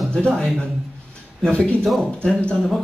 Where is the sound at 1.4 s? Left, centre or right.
Centre.